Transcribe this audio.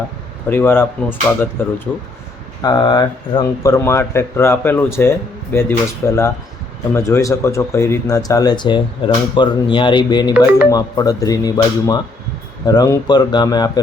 ફરીવાર આપનું સ્વાગત કરું છું. આ રંગપરમાં ટ્રેક્ટર આપેલું છે 2 દિવસ પહેલાં. તમે જોઈ શકો છો કઈ રીતના ચાલે છે. રંગપર ન્યારી બેની બાજુમાં, પડધરીની બાજુમાં રંગપર ગામે આપેલું.